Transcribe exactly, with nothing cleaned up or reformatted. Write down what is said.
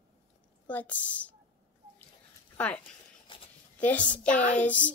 Let's. Alright. This is.